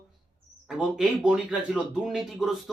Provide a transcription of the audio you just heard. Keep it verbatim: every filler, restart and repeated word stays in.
এবং এই বণিকরা ছিল দুর্নীতিগ্রস্ত।